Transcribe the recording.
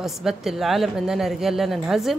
وأثبتت للعالم أننا رجال لا ننهزم.